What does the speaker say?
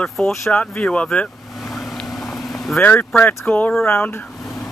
Full shot view of it. Very practical around.